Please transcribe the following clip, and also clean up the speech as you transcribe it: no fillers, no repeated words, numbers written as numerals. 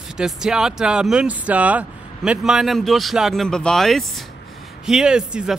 Des Theater Münster mit meinem durchschlagenden Beweis. Hier ist dieser